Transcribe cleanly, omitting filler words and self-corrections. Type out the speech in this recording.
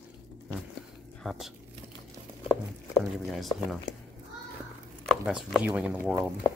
Hot. I'm trying to give you guys, you know, the best viewing in the world.